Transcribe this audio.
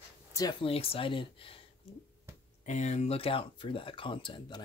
Definitely excited, and look out for that content that